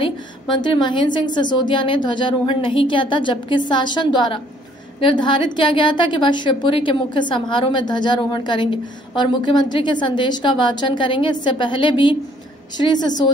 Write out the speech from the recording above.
मंत्री महेंद्र सिंह सिसोदिया ने ध्वजारोहण नहीं किया था, जबकि शासन द्वारा निर्धारित किया गया था कि वह शिवपुरी के मुख्य समारोह में ध्वजारोहण करेंगे और मुख्यमंत्री के संदेश का वाचन करेंगे। इससे पहले भी श्री